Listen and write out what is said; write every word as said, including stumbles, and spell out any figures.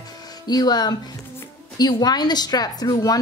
You, um, you wind the strap through one